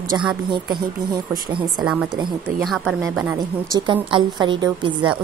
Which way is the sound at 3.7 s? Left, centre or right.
Centre.